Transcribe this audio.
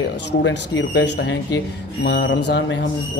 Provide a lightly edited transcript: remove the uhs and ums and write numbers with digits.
Students की request है कि रमज़ान में हम।